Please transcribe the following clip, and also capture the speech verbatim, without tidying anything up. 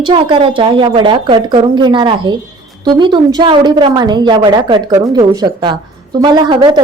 आकाराच्या या वड्या कट करून घेणार आहे. तुम्ही तुमच्या आवडीप्रमाणे या वड्या कट करून घेऊ शकता. तुम्हाला हव्या.